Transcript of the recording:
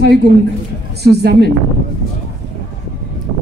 Überzeugung zusammen.